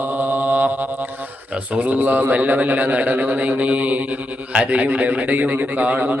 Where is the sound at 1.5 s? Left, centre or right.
Right.